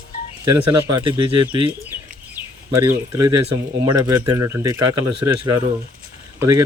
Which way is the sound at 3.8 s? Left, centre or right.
Centre.